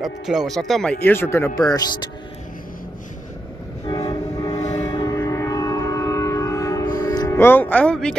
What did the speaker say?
Up close, I thought my ears were gonna burst. Well, I hope you